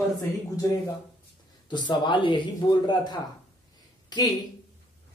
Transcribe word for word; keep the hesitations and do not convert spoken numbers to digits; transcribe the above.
से ही गुजरेगा। तो सवाल यही बोल रहा था कि।